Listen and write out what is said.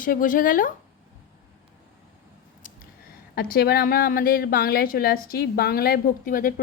বিষয় বোঝা গেল? আচ্ছা, এবার আমরা আমাদের বাংলায় চলে আসছি। বাংলায় ভক্তিবাদের।